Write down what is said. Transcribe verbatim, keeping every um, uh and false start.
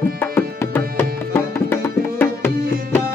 (no speech)